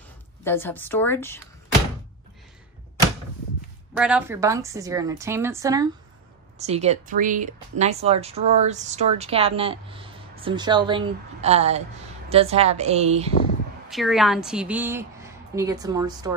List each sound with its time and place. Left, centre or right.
0.4 s a woman's voice: centre
3.9 s a woman's voice: centre
13.8 s a woman's voice: centre